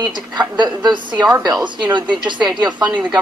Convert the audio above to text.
Need to cut those CR bills, just the idea of funding the government.